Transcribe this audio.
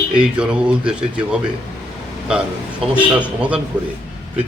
এই জনবহুল দেশে যেভাবে তার সমস্যার সমাধান করে।